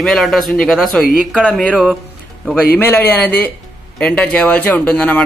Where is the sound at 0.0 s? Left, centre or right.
Centre.